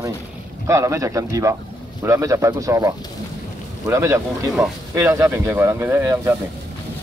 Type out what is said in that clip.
物？敢有人欲食咸猪肉？有人欲食排骨酥无？有人欲食牛筋无？一人这边过来，人家一人这边。